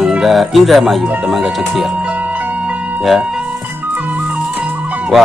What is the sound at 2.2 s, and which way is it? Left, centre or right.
Music, right.